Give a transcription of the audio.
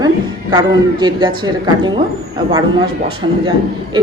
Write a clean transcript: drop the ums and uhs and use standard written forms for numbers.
কারণ জেড গাছের কাটিংও 12 মাস বসানো যায়।